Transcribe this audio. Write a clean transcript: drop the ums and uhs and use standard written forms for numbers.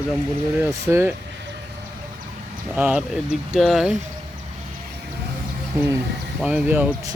জাম্বুর ধরে আছে। আর এদিকটায় পানি দেওয়া হচ্ছে।